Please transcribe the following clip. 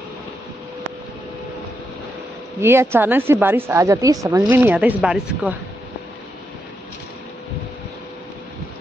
ये अचानक से बारिश आ जाती है, समझ में नहीं आता इस बारिश को।